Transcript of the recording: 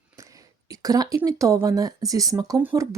Ікра імітована зі смаком горбуша.